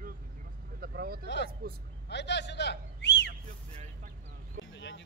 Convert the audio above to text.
Это про вот этот спуск? Айда сюда! Капец, я и так-то. Я не.